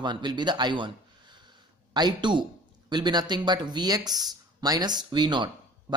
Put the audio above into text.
Will be the I1. I2 will be nothing but Vx minus V0.